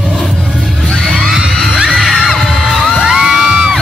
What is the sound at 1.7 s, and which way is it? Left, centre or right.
Music, right.